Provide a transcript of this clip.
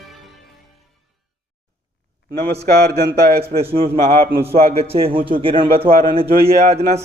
નમસ્કાર, જનતા એક્સપ્રેસ ન્યૂઝમાં આપનું સ્વાગત છે. હું છું કિરણ બથવાર અને જોઈએ આજના.